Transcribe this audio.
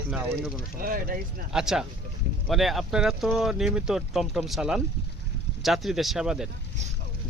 না, অন্য কোনো সমস্যা। আচ্ছা, মানে আপনারা তো নিয়মিত টমটম চালান, যাত্রীদের সেবা দেন।